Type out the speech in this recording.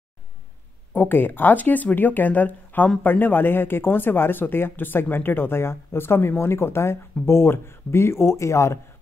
Okay, आज के इस वीडियो के अंदर हम पढ़ने वाले हैं कि कौन से वायरस होते हैं जो सेगमेंटेड होता है। उसका मेमोनिक होता है बोर, BOAR।